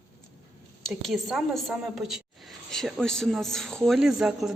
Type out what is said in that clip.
Такі саме-саме початки. Ще ось у нас в холі заклад.